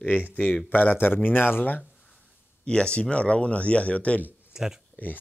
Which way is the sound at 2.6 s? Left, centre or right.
Centre.